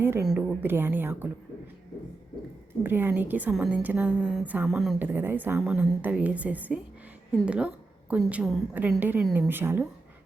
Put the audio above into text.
2 బిర్యానీ ఆకులు, బిర్యానీకి సంబంధించిన సామాను ఉంటుంది కదా, ఈ సామాన్ అంతా వేసేసి ఇందులో కొంచెం రెండే రెండు నిమిషాలు.